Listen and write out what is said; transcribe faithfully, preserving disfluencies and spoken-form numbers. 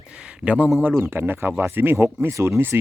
เดี๋ยวมาเมืองมาลุ้นกันนะครับว่าสิมี หก มี ศูนย์ มี